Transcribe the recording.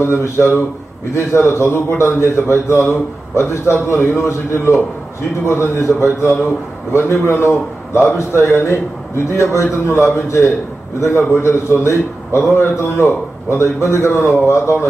విషయాలు, విదేశాల్లో చదువుకోవడానికి చేసే ప్రయత్నాలు, ప్రతిష్టాత్మక యూనివర్సిటీల్లో సీటు కోసం చేసే ప్రయత్నాలు ఇవన్నీ కూడాను లాభిస్తాయి. కానీ ద్వితీయ ప్రయత్నంలో లాభించే విధంగా గోచరిస్తుంది. ప్రథమ ప్రయత్నంలో కొంత ఇబ్బందికరమైన వాతావరణం.